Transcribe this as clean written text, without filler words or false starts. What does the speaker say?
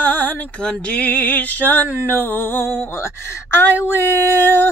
Unconditional. I will.